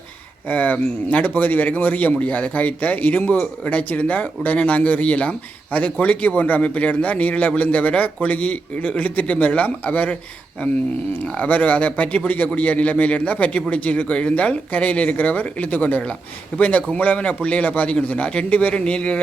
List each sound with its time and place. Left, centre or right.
0.4 s a man's voice: left
11.3 s a man's voice: left